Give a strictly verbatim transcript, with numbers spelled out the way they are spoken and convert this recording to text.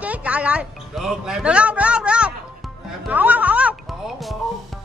Chiếc rồi rồi. Được, làm Được không, được không, được không? Ổn không, ổn không? Ổn, ổn.